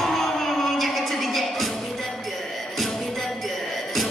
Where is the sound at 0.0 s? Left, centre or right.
Centre.